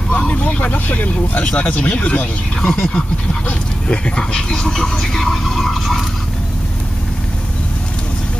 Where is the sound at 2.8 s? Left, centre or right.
Centre.